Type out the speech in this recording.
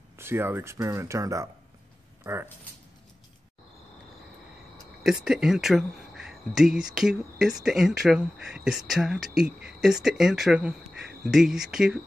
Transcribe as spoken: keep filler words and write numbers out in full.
See how the experiment turned out. All right. It's the intro. D's cute. It's the intro. It's time to eat. It's the intro. D's cute.